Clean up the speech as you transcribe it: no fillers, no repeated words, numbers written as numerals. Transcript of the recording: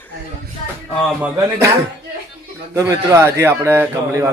હા, મગને દાળ. તો મિત્રો, આજે આપણે કમલીવાળા.